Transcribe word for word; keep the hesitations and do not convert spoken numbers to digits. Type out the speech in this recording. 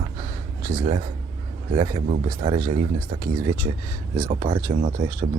Czy zlew? Zlew jak byłby stary, żeliwny, z taki, wiecie, z oparciem, no to jeszcze bym